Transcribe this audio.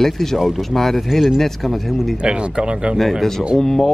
Elektrische auto's, maar het hele net kan het helemaal niet aan. Nee, dat kan ook helemaal Nee, dat is niet. Onmogelijk.